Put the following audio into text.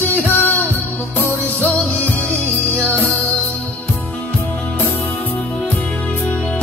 Ha'u moris ó-nian.